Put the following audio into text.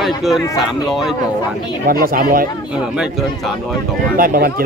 ไม่เกิน 300 ต่อวัน วันละ 300 เออ ไม่เกิน 300 ต่อวัน ได้ประมาณกี่